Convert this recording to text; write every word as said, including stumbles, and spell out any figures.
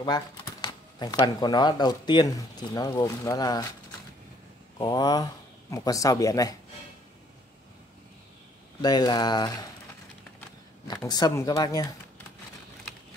Các bác, thành phần của nó đầu tiên thì nó gồm đó là có một con sao biển này. Đây là đẳng sâm các bác nhé.